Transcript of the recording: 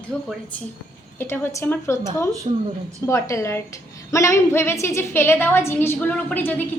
করেছি। এটা হচ্ছে আমার প্রথম সুন্দর হয়েছে। Bottle art. মানে আমি ভেবেছি যে ফেলে দেওয়া জিনিসগুলোর উপরে যদি কিছু।